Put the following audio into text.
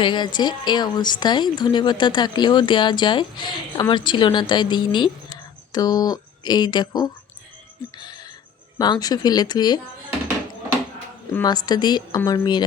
হয়ে গেছে। এই অবস্থায় ধনেপাতা থাকলেও দেওয়া যায়, আমার ছিল না তাই দিইনি। তো এই দেখো মাংস ফেলে ধুয়ে মাছটা দিয়ে আমার মেয়েরা।